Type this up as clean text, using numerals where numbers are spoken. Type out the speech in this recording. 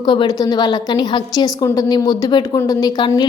పెడుతుంది, వాళ్ళ అక్కని హగ్ చేసుకుంటుంది, ముద్దు పెట్టుకుంటుంది, కన్నీళ్ళు.